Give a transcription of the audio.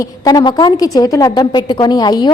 తన ముఖానికి చేతులు అడ్డం పెట్టుకొని అయ్యో.